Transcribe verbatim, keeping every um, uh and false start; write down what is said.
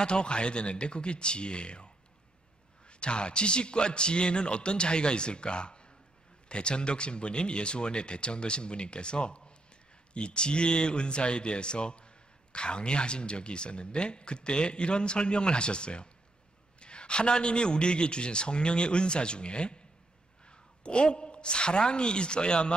더 가야 되는데 그게 지혜예요. 자, 지식과 지혜는 어떤 차이가 있을까? 대천덕 신부님, 예수원의 대천덕 신부님께서 이 지혜의 은사에 대해서 강의하신 적이 있었는데 그때 이런 설명을 하셨어요. 하나님이 우리에게 주신 성령의 은사 중에 꼭 사랑이 있어야만